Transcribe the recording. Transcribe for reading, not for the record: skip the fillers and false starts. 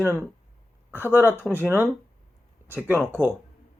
카더라 통신은 제껴놓고.